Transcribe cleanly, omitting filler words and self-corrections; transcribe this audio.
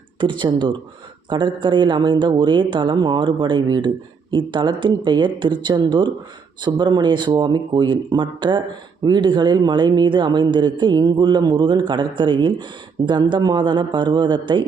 திருச்செந்தூர் கடற்கரையில் அமைந்த ஒரே தலம் ஆறுபடை வீடு. இத்தலத்தின் பெயர் திருச்செந்தூர் சுப்பிரமணிய சுவாமி கோயில். மற்ற வீடுகளில் மலை மீது அமைந்திருக்க இங்குள்ள முருகன் கடற்கரையில் கந்தமாதன பர்வதத்தை.